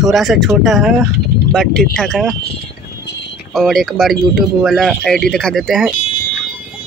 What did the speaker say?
थोड़ा सा छोटा है बट ठीक ठाक है। और एक बार यूट्यूब वाला आईडी दिखा देते हैं।